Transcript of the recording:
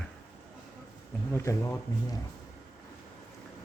แล้วเราจะรอดไหมเนี่ย